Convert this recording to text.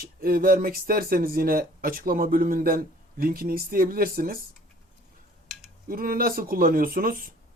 Vermek isterseniz yine açıklama bölümünden linkini isteyebilirsiniz. Ürünü nasıl kullanıyorsunuz?